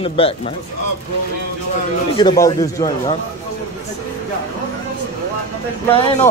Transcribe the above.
In the back, man. Let me get about this joint, y'all. Man, ain't no.